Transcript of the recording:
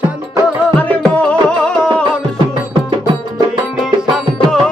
শান্ত। আরে মন শুধু তিনি শান্ত।